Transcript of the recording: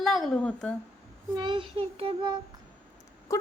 लागलं होतं. नाही, ते बघ.